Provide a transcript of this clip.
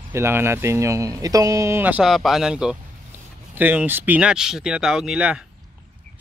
Kailangan natin yung itong nasa paanan ko. Ito yung spinach na tinatawag nila.